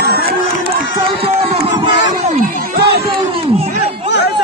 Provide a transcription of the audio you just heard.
Gari number 14 Bokor.